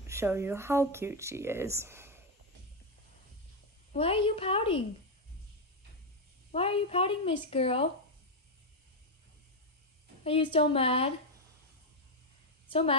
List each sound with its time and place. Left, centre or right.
0.0 s speech: centre
3.9 s a woman's voice: centre
6.5 s a woman's voice: centre
10.2 s a woman's voice: centre
12.6 s a sound: centre